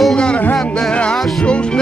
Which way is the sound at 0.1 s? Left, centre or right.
Centre.